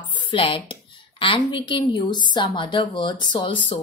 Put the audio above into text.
Flat, and we can use some other words also.